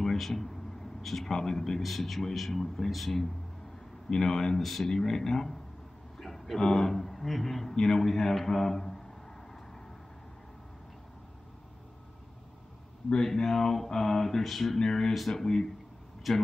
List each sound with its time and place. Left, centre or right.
0.0 s a sound: centre
1.2 s speech: centre
1.8 s a man's voice: centre
7.7 s speech: centre
13.1 s a man's voice: centre
14.8 s speech: centre
16.3 s a man's voice: centre